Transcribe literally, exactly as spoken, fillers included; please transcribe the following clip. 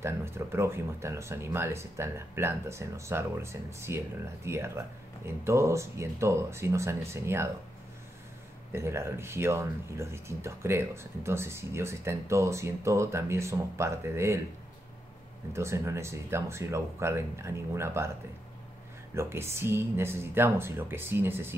Está en nuestro prójimo, está en los animales, está en las plantas, en los árboles, en el cielo, en la tierra, en todos y en todo. Así nos han enseñado desde la religión y los distintos credos. Entonces, si Dios está en todos y en todo, también somos parte de Él. Entonces no necesitamos irlo a buscar en, a ninguna parte. Lo que sí necesitamos y lo que sí necesitamos